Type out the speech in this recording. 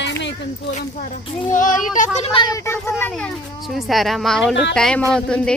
చూసారా మా వాళ్ళు టైం అవుతుంది.